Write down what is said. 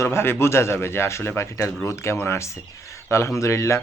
সুন্দরভাবে বোঝা যাবে যে আসলে পাখিটার গ্রোথ কেমন আসছে। তো আলহামদুলিল্লাহ।